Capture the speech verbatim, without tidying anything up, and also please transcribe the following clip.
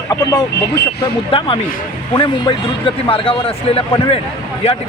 आपण बघू शकतो, मुद्दाम आम्ही पुणे मुंबई द्रुतगती मार्गावर असलेल्या पनवेल या ठिकाणी.